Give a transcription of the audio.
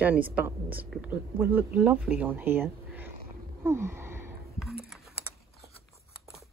Johnny's buttons will look lovely on here.